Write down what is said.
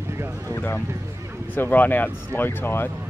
So right now it's low tide.